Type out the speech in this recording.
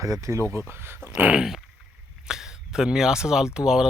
खात्यात ती लोक. तर मी असंच आलतो वावरा.